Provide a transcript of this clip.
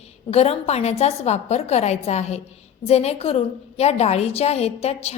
गरम पाण्याचाच वापर करायचा आहे, जेणेकरून या डाळी ज्या आहेत त्या छान.